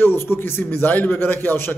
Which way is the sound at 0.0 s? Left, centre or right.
Left.